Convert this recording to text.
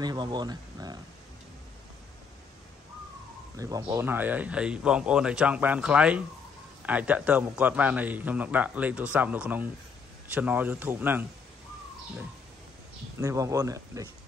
នេះបងប្អូនណានេះបងប្អូនហើយបងប្អូនដែលចង់បានខ្លែងអាចតាក់ទងមកគាត់បានហើយខ្ញុំនឹងដាក់លេខទូរស័ព្ទនៅក្នុង Channel YouTube ហ្នឹងនេះបងប្អូននេះ។